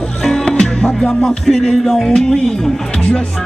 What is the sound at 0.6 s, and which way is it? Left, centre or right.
Music, centre.